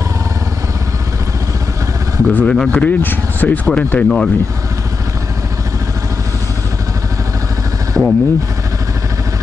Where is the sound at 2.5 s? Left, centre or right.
Centre.